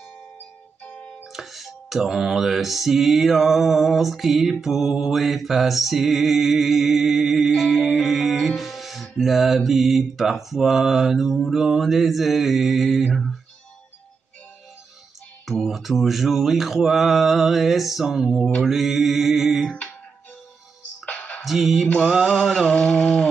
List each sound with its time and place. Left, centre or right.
0.8 s music: left
1.3 s music: centre
15.6 s music: centre
21.0 s music: left
21.4 s music: centre
21.8 s mantra: left
22.1 s mantra: centre